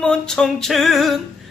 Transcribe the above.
청춘.